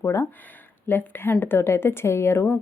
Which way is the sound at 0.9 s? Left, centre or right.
Left.